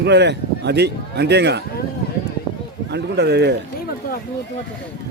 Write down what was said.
అది అంతేగా అంటుకుంటారు అదే.